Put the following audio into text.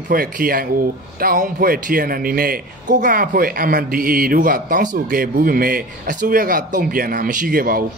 အဖွဲ့ KIO တောင်အဖွဲ့ TNLA နဲ့ကိုးကန့်အဖွဲ့ MNDAA တို့ကတောင်းဆိုခဲ့ဘူးပေမဲ့အစိုးရကတုံ့ပြန်တာမရှိခဲ့ပါဘူး။